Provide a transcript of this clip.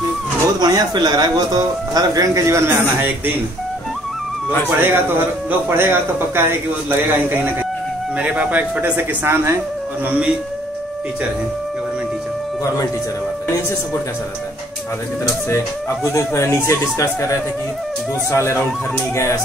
बहुत बढ़िया फील लग रहा है। वो तो हर स्टूडेंट के जीवन में आना है एक दिन। लोग पढ़ेगा तो पक्का है कि वो लगेगा ही कहीं ना कहीं। मेरे पापा एक छोटे से किसान हैं और मम्मी टीचर हैं, government teacher. Government teacher है। माता फाइनेंशियल सपोर्ट कैसा रहता है फादर की तरफ से? आप कुछ दिन नीचे डिस्कस कर रहे थे कि 2 साल अराउंड घर नहीं गए।